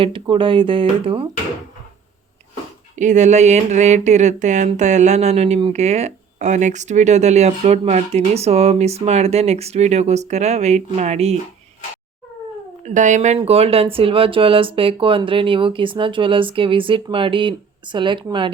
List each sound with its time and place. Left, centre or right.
0.0 s speech: right
2.9 s speech: right
12.8 s speech: right